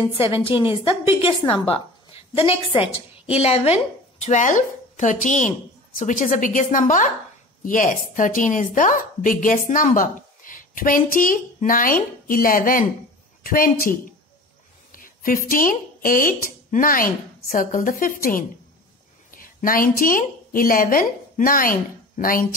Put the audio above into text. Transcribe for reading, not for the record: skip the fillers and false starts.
17 is the biggest number. The next set, 11, 12, 13. So which is the biggest number? Yes, 13 is the biggest number. 20, 9, 11, 20. 15, 8, 9. Circle the 15. 19, 11, 9. 19.